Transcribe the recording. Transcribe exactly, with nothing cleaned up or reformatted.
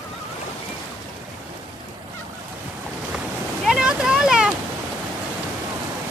¡Viene otra ola!